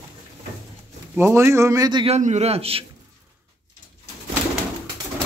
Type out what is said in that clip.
Vallahi övmeye de gelmiyor ha.